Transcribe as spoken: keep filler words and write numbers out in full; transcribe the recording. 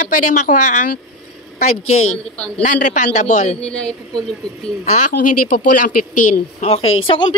Pwedeng makuha ang five K. Non-refundable. Kung hindi nila ipupull yung fifteen. Ah, kung hindi po full ang fifteen. Okay. So,